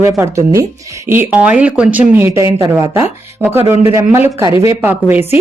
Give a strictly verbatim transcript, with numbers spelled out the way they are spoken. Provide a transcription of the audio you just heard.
పడుతుంది. ఈ ఆయిల్ కొంచెం హీట్ అయిన తర్వాత ఒక రెండు రెమ్మలు కరివేపాకు వేసి.